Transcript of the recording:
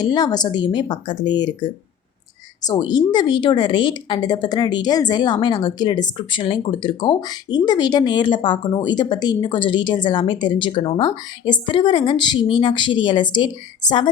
எல்லா வசதியுமே பக்கத்துலேயே இருக்குது. ஸோ இந்த வீட்டோட ரேட் அண்ட் இதை பற்றின டீட்டெயில்ஸ் எல்லாமே நாங்கள் கீழே டிஸ்கிரிப்ஷன்லையும் கொடுத்துருக்கோம். இந்த வீட்டை நேரில் பார்க்கணும், இதை பற்றி இன்னும் கொஞ்சம் டீட்டெயில்ஸ் எல்லாமே தெரிஞ்சுக்கணுன்னா S Thiruvarangan Sri Meenakshi real estate 7.